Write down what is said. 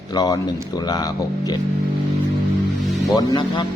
รอ1 ตุลา 67บนนะครับ